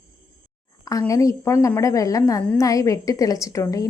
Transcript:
അങ്ങനെ ഇപ്പോൾ നമ്മുടെ വെള്ളം നന്നായി വെട്ടി തിളച്ചിട്ടുണ്ട്.